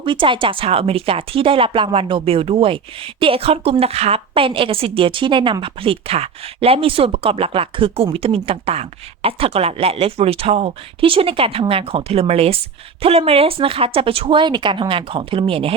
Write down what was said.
วิจัยจากชาวอเมริกาที่ได้รับรางวัลโนเบลด้วย The Icon Group นะคะเป็นเอกสิทธิ์เดียวที่ได้นำมาผลิตค่ะ และมีส่วนประกอบหลักๆ คือกลุ่มวิตามินต่างๆ astragalus และ resveratrol ที่ช่วยในการทำงานของเทโลเมเรส เทโลเมเรสนะคะจะไปช่วยในการทำงานของเทโลเมียร์เนี่ยให้